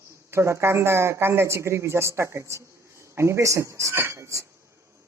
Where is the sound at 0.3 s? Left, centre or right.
Right.